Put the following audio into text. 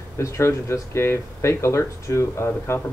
This Trojan just gave fake alerts to the compromised.